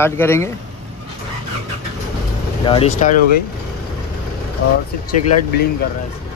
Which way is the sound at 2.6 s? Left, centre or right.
Centre.